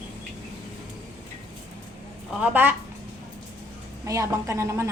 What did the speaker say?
O, haba. Mayabang ka na naman.